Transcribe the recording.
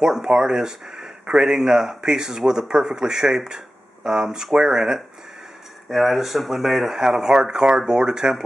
Important part is creating pieces with a perfectly shaped square in it. And I just simply made out of hard cardboard a template.